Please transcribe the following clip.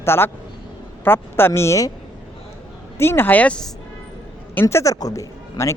তালাক প্রাপ্তা মেয়ে 3 হায়েস ইন্তেজার করবে, মানে।